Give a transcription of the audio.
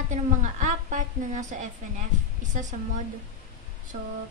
Natin ang mga apat na nasa FNF, isa sa mod. So,